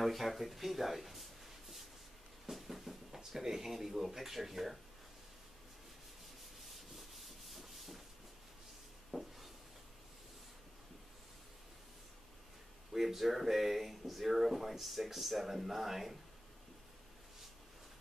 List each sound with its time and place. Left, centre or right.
0.0 s speech: centre
2.5 s a sound: centre
3.2 s speech: centre
7.0 s rub: centre
9.1 s a sound: centre
12.9 s speech: centre